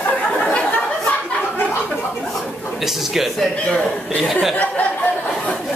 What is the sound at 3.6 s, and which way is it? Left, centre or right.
Speech, centre.